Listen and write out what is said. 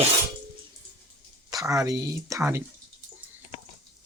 થારી થારી.